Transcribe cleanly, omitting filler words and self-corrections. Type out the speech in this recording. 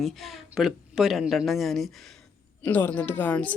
അപ്പോൾ ഇപ്പോൾ രണ്ടെണ്ണം ഞാൻ തുറന്നിട്ട് കാണിച്ചു.